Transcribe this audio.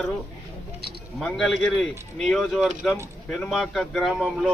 మంగళగిరి నియోజకవర్గం పెనుమాక గ్రామంలో.